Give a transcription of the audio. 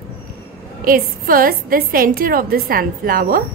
is first the center of the sunflower.